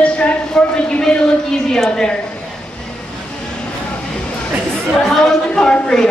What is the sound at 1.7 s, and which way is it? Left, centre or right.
Speech, centre.